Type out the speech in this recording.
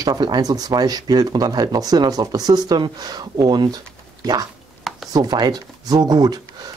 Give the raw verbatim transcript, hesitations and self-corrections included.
Staffel eins und zwei spielt und dann halt noch Sinners of the System und ja, soweit, so gut.